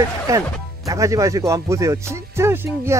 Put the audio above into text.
잠깐 나가지 마시고 한번 보세요. 진짜 신기한.